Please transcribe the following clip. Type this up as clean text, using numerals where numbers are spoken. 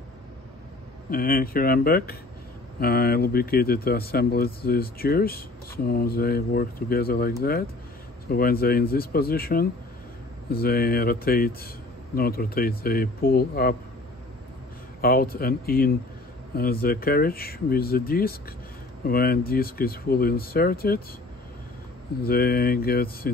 And here I'm back. I lubricated, assembled these gears, so they work together like that. So when they're in this position, they rotate, not rotate, they pull up, out and in the carriage with the disc. When disc is fully inserted, they get